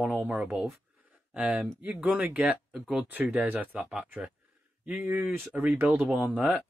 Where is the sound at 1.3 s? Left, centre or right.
Right.